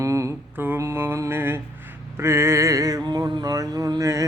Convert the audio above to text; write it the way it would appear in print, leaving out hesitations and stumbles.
মনে প্রেম নয়নে।